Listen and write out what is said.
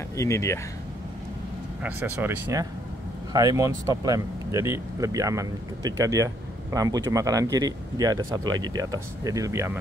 Ini dia aksesorisnya, high mount stop lamp. Jadi lebih aman ketika dia lampu cuma kanan kiri, dia ada satu lagi di atas, jadi lebih aman.